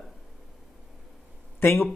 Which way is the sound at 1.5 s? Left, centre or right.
Left.